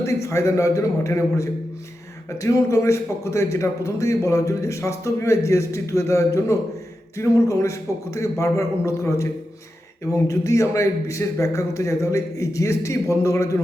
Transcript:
ফায়দা নেওয়ার জন্য মাঠে নেমে পড়েছে। তৃণমূল কংগ্রেসের পক্ষ থেকে যেটা প্রথম থেকেই বলা হচ্ছিল যে স্বাস্থ্য বিমায় জিএসটি তুলে দেওয়ার জন্য তৃণমূল কংগ্রেসের পক্ষ থেকে বারবার অনুরোধ করা হচ্ছে। এবং যদি আমরা এর বিশেষ ব্যাখ্যা করতে চাই, তাহলে এই জিএসটি বন্ধ করার জন্য।